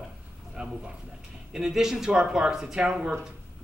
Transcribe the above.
I'll move on from that. In addition to our parks, the town worked